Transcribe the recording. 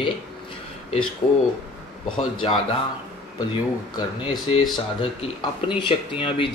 इसको बहुत ज़्यादा प्रयोग करने से साधक की अपनी शक्तियां भी।